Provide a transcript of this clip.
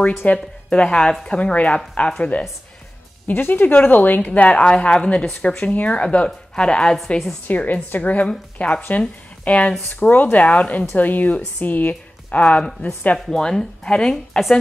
Tip that I have coming right up after this. You just need to go to the link that I have in the description here about how to add spaces to your Instagram caption and scroll down until you see the step 1 heading.